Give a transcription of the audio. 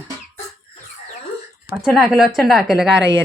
ഒച്ചണ്ടാക്കല്ലേ, ഒച്ചണ്ടാക്കല്ലേ, കരയല്ലേ.